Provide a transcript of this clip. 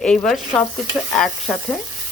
এইবার সব কিছু একসাথে।